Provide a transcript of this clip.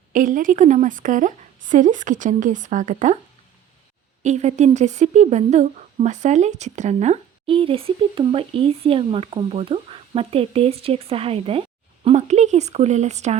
ಎಲ್ಲರಿಗೂ ನಮಸ್ಕಾರ, ಸಿರಿಸ್ ಕಿಚನ್ಗೆ ಸ್ವಾಗತ. ಇವತ್ತಿನ ರೆಸಿಪಿ ಬಂದು ಮಸಾಲೆ ಚಿತ್ರಾನ್ನ. ಈ ರೆಸಿಪಿ ತುಂಬ ಈಸಿಯಾಗಿ ಮಾಡ್ಕೊಬೋದು ಮತ್ತು ಟೇಸ್ಟಿಯಾಗಿ ಸಹ ಇದೆ. ಮಕ್ಕಳಿಗೆ ಸ್ಕೂಲೆಲ್ಲ ಸ್ಟಾರ್ಟ್.